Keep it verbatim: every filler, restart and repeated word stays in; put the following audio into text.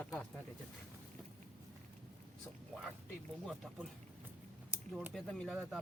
का असणार त्याच्यात. असं वाटते, बघू आता आपण. जोडप्याचा मिळाला तर.